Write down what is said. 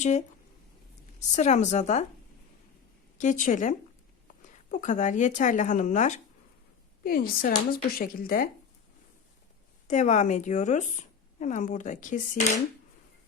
Sıramıza da geçelim. Bu kadar yeterli hanımlar. Birinci sıramız bu şekilde devam ediyoruz. Hemen burada keseyim.